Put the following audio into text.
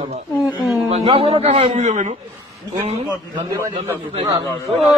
Non, mwen pa ka fè pou misye vre, non.